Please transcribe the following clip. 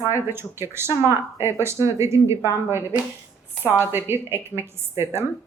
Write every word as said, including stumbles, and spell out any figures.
De çok yakışır ama e, başında da dediğim gibi ben böyle bir sade bir ekmek istedim.